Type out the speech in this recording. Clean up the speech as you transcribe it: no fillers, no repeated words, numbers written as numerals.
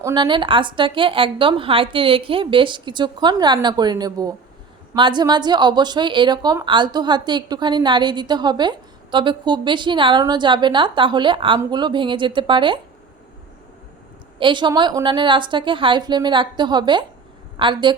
উনানের আঁচটাকে একদম হাইতে রেখে বেশ কিছুক্ষণ রান্না করে নেব। মাঝে মাঝে অবশ্যই এরকম আলতো হাতে একটুখানি নাড়িয়ে দিতে হবে, তবে খুব বেশি নাড়ানো যাবে না, তাহলে আমগুলো ভেঙে যেতে পারে। এই সময় উনানের আঁচটাকে হাই ফ্লেমে রাখতে হবে। আর।